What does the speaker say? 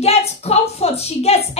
Gets comfort, she gets.